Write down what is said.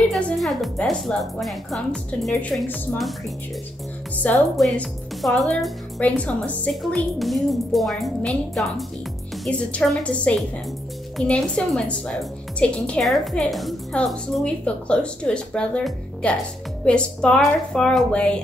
Doesn't have the best luck when it comes to nurturing small creatures. So when his father brings home a sickly newborn mini donkey, he's determined to save him. He names him Winslow. Taking care of him helps Louie feel close to his brother Gus, who is far, far away.